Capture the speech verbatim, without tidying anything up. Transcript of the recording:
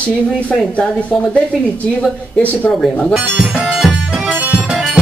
Possível enfrentar de forma definitiva esse problema. Agora,